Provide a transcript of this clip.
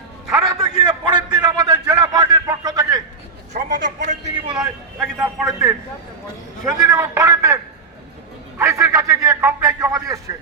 থানাতে গিয়ে পরের দিন আমাদের জেলা পার্টির পক্ষ থেকে, সম্ভবত পরের দিনই বোধ হয় নাকি তার পরের দিন, সেদিন এবং পরের দিন আইসির কাছে গিয়ে কমপ্লেন জমা দিয়ে এসছে।